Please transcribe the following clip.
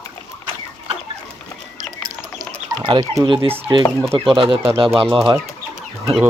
আরেকটু যদি স্প্রে মতো করা যায় তাহলে ভালো হয়।